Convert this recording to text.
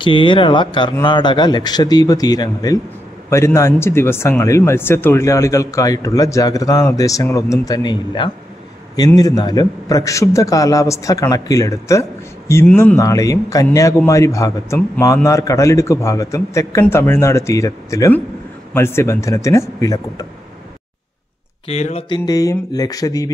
കേരള, കർണാടക, ലക്ഷദ്വീപ് തീരങ്ങളിൽ വരുന്ന 5 ദിവസങ്ങളിൽ മത്സ്യത്തൊഴിലാളികൾക്കായിട്ടുള്ള ജാഗ്രതാ നിർദ്ദേശങ്ങളൊന്നും തന്നെയില്ല. എന്നിരുന്നാലും പ്രക്ഷുബ്ധ കാലാവസ്ഥ കണക്കിലെടുത്ത് ഇന്നും നാളെയും കന്യാകുമാരി ഭാഗത്തും മാന്നാർ കടലിടുക്ക് ഭാഗത്തും തെക്കൻ തമിഴ്നാട് തീരത്തിലും മത്സ്യബന്ധനത്തിന് വിലക്കുണ്ട്. കേരളത്തിന്റെയും ലക്ഷദ്വീപിന്റെയും.